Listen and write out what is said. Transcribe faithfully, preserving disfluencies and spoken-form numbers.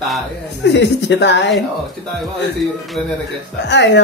Yan. Si Chitae. Oo, Chitae. Baka si Rene Requiestas. Ay,